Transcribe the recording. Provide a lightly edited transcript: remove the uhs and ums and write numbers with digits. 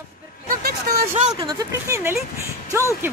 Нам так стало жалко, ну ты прикинь, налить тёлке.